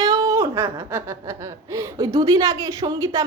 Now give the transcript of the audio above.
না। ওই দুদিন আগে সঙ্গীতা।